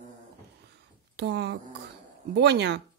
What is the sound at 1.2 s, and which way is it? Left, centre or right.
A woman's voice, right.